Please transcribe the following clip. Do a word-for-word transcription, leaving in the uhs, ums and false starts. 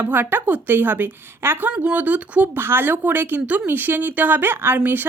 ব্যবহারটা করতেই হবে। এখন গুঁড়ো দুধ খুব ভালো করে কিন্তু মিশিয়ে নিতে হবে। আর মেশা।